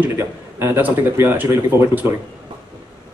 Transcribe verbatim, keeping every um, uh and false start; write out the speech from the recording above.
In India. And that's something that we are actually really looking forward to exploring.